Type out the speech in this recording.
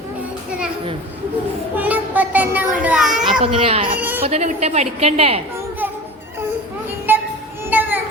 ഇപ്പൊ തന്നെ വിടുവാ. അപ്പൊ ഇങ്ങനെ അപ്പൊ തന്നെ വിട്ടാ പഠിക്കണ്ടേ?